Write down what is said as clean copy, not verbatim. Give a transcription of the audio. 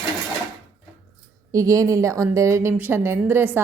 ಈಗೇನಿಲ್ಲ, ಒಂದೆರಡು ನಿಮಿಷ ನೆಂದರೆ.